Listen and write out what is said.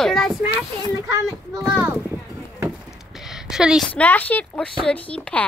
Should I smash it in the comments below? Should he smash it or should he pass?